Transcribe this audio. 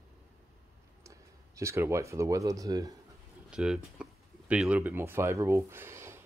Just got to wait for the weather to be a little bit more favourable.